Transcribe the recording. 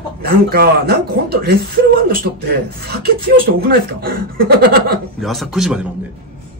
なんか本当レッスルワンの人って酒強い人多くないですか？で、朝9時まで飲んで。